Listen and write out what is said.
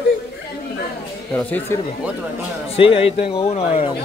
Pero sí sirve. Sí, ahí tengo uno.